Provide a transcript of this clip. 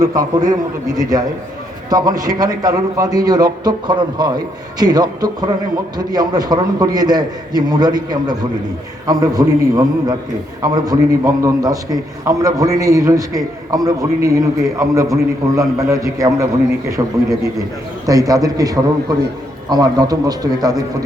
কাঁকড়ের মতো বিঁধে যায়, তখন সেখানে কারোর পা দিয়ে যে রক্তক্ষরণ হয়, সেই রক্তক্ষরণের মধ্য দিয়ে আমরা স্মরণ করিয়ে দেয় যে মুরারিকে আমরা ভুলিনি, আমরা ভুলিনি অনুরাগকে, আমরা ভুলিনি বন্দন দাসকে, আমরা ভুলিনি ইউনুসকে, আমরা ভুলিনি ইনুকে, আমরা ভুলিনি কল্যাণ ব্যানার্জিকে, আমরা ভুলিনি কেশব বৈরাগীকে। তাই তাদেরকে স্মরণ করে আমার নতমস্তকে তাদের প্রতি।